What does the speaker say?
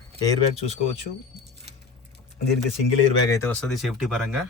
Air bag చూసుకోవచ్చు. దీనికి single air bag అయితే వస్తుంది సేఫ్టీ పరంగా.